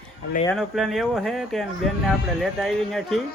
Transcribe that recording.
એટલે એનો પ્લાન એવો છે કે એની બેનને આપણે લેતા આવી ત્યાંથી.